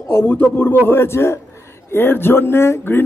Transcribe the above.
অভূতপূর্ব হয়েছে। এর জন্যে গ্রিন।